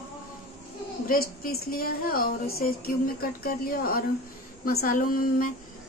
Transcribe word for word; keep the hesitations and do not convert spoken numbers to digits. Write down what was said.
Breast piece लिया है और इसे क्यूब में कट कर लिया और मसालों में मैं।